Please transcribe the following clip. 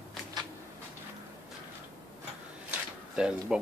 Then what